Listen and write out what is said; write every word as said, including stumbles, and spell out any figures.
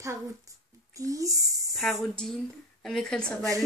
Parodies. Parodien. Wir können es aber beide.